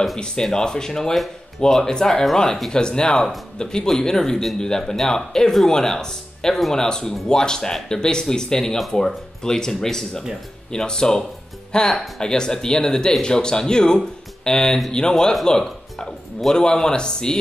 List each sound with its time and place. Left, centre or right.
0.2 s speech: centre